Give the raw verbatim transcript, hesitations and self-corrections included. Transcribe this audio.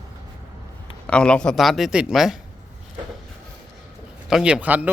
เอาลองสตาร์ทได้ติดไหม ต้องเหยียบคลัตช์ด้วย